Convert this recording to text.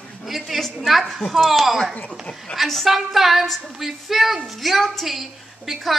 It is not hard. And sometimes we feel guilty because